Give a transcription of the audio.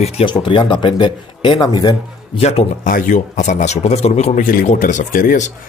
Δίχτυα στο 35, 1-0 για τον Άγιο Αθανάσιο. Το δεύτερο ημίχρονο είχε λιγότερες ευκαιρίες.